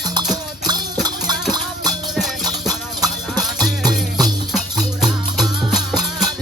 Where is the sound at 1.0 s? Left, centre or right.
Centre.